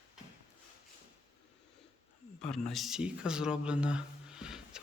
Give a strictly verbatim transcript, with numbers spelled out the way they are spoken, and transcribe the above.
Барна стійка зроблена.